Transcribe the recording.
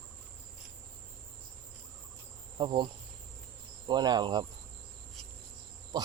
ครับผม หัวน้ำครับ